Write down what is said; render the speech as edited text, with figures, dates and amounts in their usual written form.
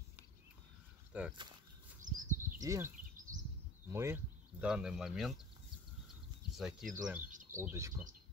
Так. И мы в данный момент закидываем удочку.